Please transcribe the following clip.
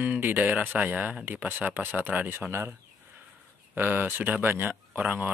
Di daerah saya, di pasar-pasar tradisional, sudah banyak orang-orang.